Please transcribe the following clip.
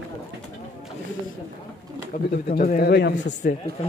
कभी कभी तो चलता है, यहाँ पे सस्ते।